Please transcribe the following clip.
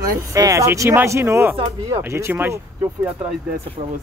É, a gente imaginou. Eu sabia, a gente imaginou. Que eu fui atrás dessa pra você.